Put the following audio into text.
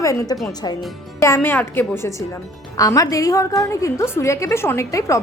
ভেন্যুতে পৌঁছায়নি, জ্যামে আটকে বসেছিলাম। আমার দেরি হওয়ার কারণে কিন্তু সূর্যাকে বেশ অনেকটাই।